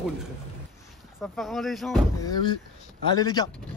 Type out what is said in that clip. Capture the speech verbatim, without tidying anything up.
Ça part en légende. Eh oui. Allez les gars.